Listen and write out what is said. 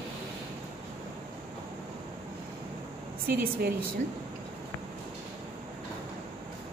See this variation.